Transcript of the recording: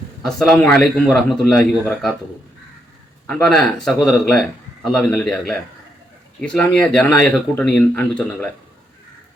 அஸ்ஸலாமு அலைக்கும் வரஹ்மத்துல்லாஹி வபரகாத்துஹு. அன்பான சகோதரர்களே, அல்லாஹ்வின் நல்லடியார்களே, இஸ்லாமிய ஜனநாயக கூட்டணியின் அன்பு சொந்தங்களே,